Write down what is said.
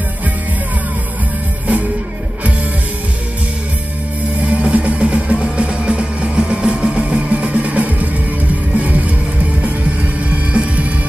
(no speech)